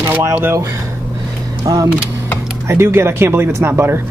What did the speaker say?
In a while though. I do get, I can't believe it's not butter.